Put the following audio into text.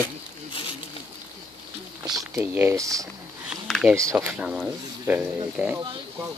İşte yer soframız böyle.